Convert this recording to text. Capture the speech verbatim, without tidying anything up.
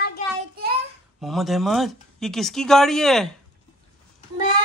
मोहम्मद अहमद, ये किसकी गाड़ी है?